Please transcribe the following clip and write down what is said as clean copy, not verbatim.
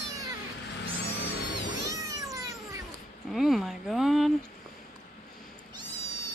Oh my god.